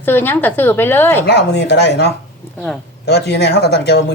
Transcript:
ซื้อหยังก็ซื้อไปเลย ตำรามื้อนี้ก็ได้เนาะ เออ แต่ว่าทีแน่เขาก็ตั้งใจว่ามื้อ